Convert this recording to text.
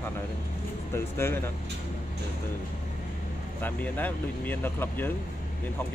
ថានៅស្ទើស្ទើណាស្ទើស្ទើតែមានដែរដូចមាននៅក្លឹបយើងមានហុង។